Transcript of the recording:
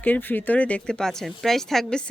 এর ভিতরে দেখতে পাচ্ছেন, প্রাইস থাকবে।